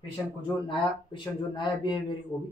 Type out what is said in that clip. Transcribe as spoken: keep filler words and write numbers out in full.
Patient को जो नया पेशेंट जो नया बिहेवियर है वो भी।